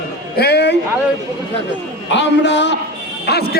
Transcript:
এই আমরা আজকে।